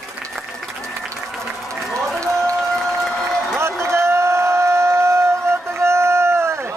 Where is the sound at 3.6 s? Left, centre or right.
Right.